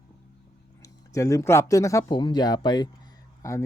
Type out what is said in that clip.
อย่าลืมกลับด้วยนะครับผมอย่าไป อัน